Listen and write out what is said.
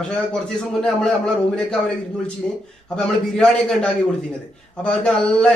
പക്ഷേ കുറച്ച് ദിവസം മുന്നേ നമ്മൾ നമ്മളെ റൂമിലേക്ക് അവരെ വിരുന്ന് വിളിച്ചിന്. അപ്പൊ നമ്മൾ ബിരിയാണിയൊക്കെ ഉണ്ടാക്കി കൊടുത്തിരുന്നത്. അപ്പൊ അവർക്ക് നല്ല